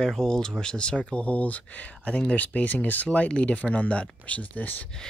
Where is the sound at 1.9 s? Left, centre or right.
Left.